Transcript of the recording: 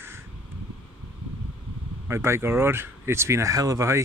My Bikerowd, it's been a hell of a hike.